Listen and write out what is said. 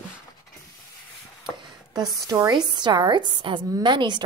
The story starts, as many